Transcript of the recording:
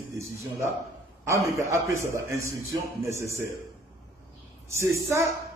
Décision là, ameka apesa bainstruction nécessaire. C'est ça.